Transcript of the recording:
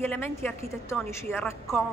Gli elementi architettonici raccontano